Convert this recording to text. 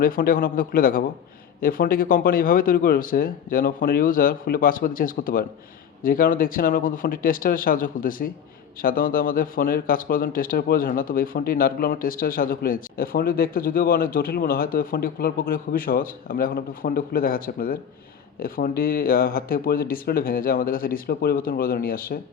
এই ফোনটি এখন আপনাদের খুলে দেখাবো। এই ফোনটিকে কোম্পানি এভাবে তৈরি করেছে যেন ফোনের ইউজার খুলে পাসওয়ার্ড চেঞ্জ করতে পারেন। যে কারণে দেখছেন আমরা কিন্তু ফোনটি টেস্টারের সাহায্য খুলতেছি। সাধারণত আমাদের ফোনের কাজ করার জন্য টেস্টারের প্রয়োজন হয় না, তবে এই ফোনটি নাটগুলো আমরা টেস্টারের সাহায্য খুলে নিচ্ছি। এই ফোনটি দেখতে যদিও বা অনেক জটিল মনে হয়, তবে ফোনটি খোলার প্রক্রিয়া খুবই সহজ। আমরা এখন আপনার ফোনটি খুলে দেখাচ্ছি আপনাদের। এই ফোনটি হাত থেকে পড়ে যে ডিসপ্লেটা ভেঙে যায়, আমাদের কাছে ডিসপ্লে পরিবর্তন করার জন্য নিয়ে আসে।